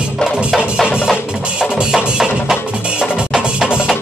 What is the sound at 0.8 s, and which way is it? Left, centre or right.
Music, centre.